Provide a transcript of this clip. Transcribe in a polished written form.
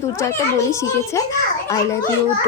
দু চারটে বলি শিখেছে, I love you.